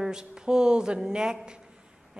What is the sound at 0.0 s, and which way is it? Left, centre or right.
A woman's voice, centre.